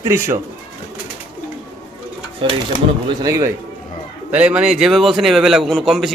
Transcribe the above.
300। Sorry, হিসাব মনে ভুল হয়েছে নাকি ভাই? তাহলে মানে যেভাবে বলছেন এভাবে লাগবে, কোনো কম বেশি।